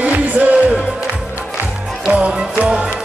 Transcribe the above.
Kom toch.